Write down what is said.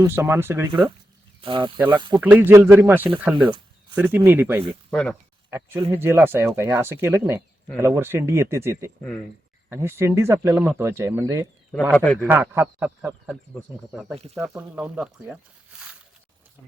समान सगळीकडं. त्याला कुठलंही जेल जरी माशीनं खाल्लं तरी ती मेली पाहिजे. होय ना. ॲक्च्युअल हे जेल असं आहे हो का, हे असं केलं की नाही, त्याला वर शेंडी येतेच येते. आणि ही शेंडीच आपल्याला महत्वाची आहे, म्हणजे त्याला खाता येते. हा, खात खात खात खात. बसून खाता येते. आता इथं आपण लावून दाखवूया.